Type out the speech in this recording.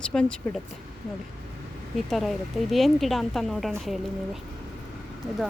Bunch ಬಿಡುತ್ತೆ ನೋಡಿ, ಈ ಥರ ಇರುತ್ತೆ. ಇದೇನು ಗಿಡ ಅಂತ ನೋಡೋಣ ಹೇಳಿ ನೀವೇ. ಇದು.